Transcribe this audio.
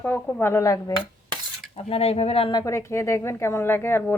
খুব ভালো লাগবে। আপনারা এইভাবে রান্না করে খেয়ে দেখবেন কেমন লাগে আর।